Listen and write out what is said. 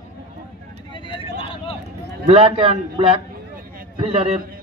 Black and black ফিল্ডারের।